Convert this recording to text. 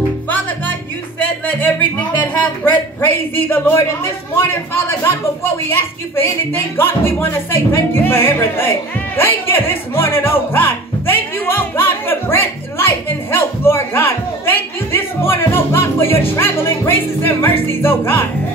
Father God, you said let everything that hath breath praise thee, the Lord. And this morning, Father God, before we ask you for anything, God, we want to say thank you for everything. Thank you this morning, oh God. Thank you, oh God, for breath, life, and health, Lord God. Thank you this morning, oh God, for your traveling graces and mercies, oh God.